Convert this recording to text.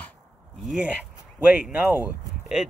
Yeah. Wait, no. It.